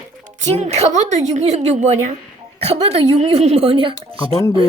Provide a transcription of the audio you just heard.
지금 가방도 666 뭐냐? 가방도 66 뭐냐? 가방도.